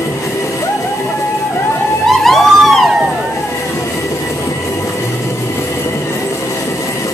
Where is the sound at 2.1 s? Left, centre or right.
Centre.